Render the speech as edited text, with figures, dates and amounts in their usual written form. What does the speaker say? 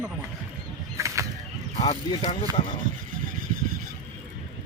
হাত দিয়ে টানবে তা না।